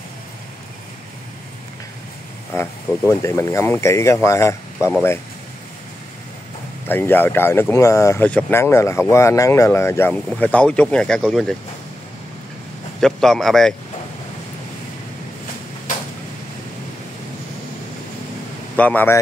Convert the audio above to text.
Cô chú anh chị mình ngắm kỹ cái hoa ha, tôm AB. Tại giờ trời nó cũng hơi sụp nắng nên là không có nắng nên là giờ cũng hơi tối chút nha các cô chú anh chị. Chớp tôm AB. Tôm AB.